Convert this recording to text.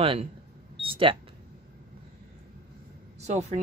One step. So for